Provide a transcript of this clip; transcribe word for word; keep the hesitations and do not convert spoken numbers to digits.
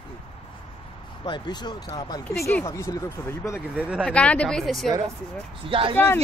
Πάει πίσω, ξαναπάει πίσω, θα βγει σε λίγο έξω από το γήπεδο και δεν θα Θα κάνατε επίθεση όμως. Σιγά,